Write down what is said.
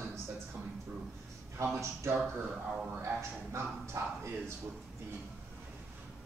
That's coming through, how much darker our actual mountaintop is with the